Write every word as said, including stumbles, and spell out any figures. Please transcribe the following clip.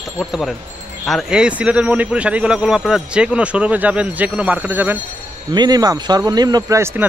করতে পারেন। আর এই সিলেটের মণিপুরি শাড়িগুলো আপনারা যে কোনো শোরুমে যাবেন, যে কোনো মার্কেটে যাবেন, মিনিমাম সর্বনিম্ন প্রাইস তিন।